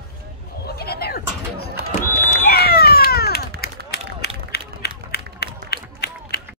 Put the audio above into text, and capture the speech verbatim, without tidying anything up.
Get in there! Yeah!